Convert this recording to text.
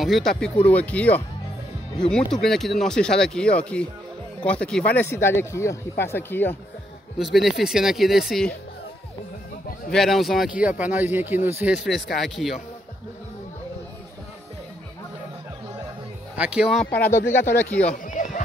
O rio Itapicuru aqui, ó. Rio muito grande aqui do nosso estado aqui, ó. Que corta aqui várias cidades aqui, ó. E passa aqui, ó. Nos beneficiando aqui nesse verãozão aqui, ó. Pra nós vir aqui nos refrescar aqui, ó. Aqui é uma parada obrigatória aqui, ó.